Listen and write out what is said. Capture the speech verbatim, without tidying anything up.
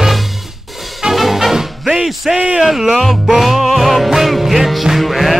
They say a love bug will get you.